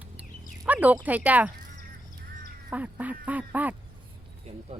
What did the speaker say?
มาดกไทยจ้า ปาดปาดปาดปาด เต็มต้น